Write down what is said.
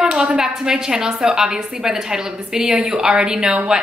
Welcome back to my channel. So obviously by the title of this video, you already know what